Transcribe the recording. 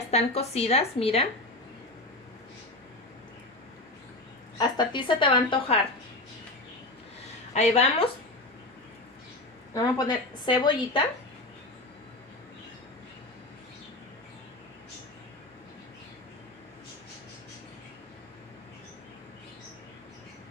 Están cocidas, mira. Hasta a ti se te va a antojar. Ahí vamos. Vamos a poner cebollita.